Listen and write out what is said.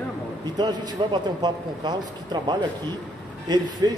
Então a gente vai bater um papo com o Carlos, que trabalha aqui. Ele fez